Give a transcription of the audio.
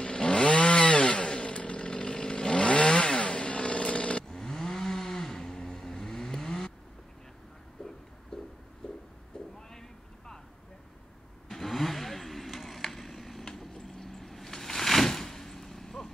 Am I aiming for the bag?